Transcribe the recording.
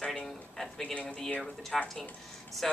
Starting at the beginning of the year with the track team. So.